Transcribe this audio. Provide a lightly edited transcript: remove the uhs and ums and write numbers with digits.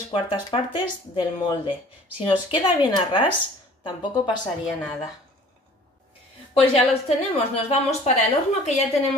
Cuartas partes del molde. Si nos queda bien a ras, tampoco pasaría nada. Pues ya los tenemos, nos vamos para el horno que ya tenemos.